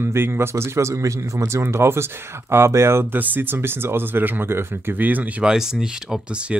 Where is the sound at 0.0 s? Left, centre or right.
Right.